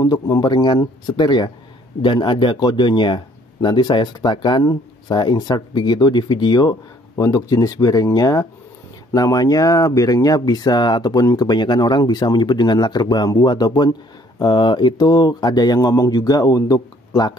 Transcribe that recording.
Untuk memperingan setir ya, dan ada kodenya. Nanti saya sertakan, saya insert begitu di video untuk jenis bearingnya. Namanya bearingnya bisa ataupun kebanyakan orang bisa menyebut dengan laker bambu, ataupun itu ada yang ngomong juga untuk.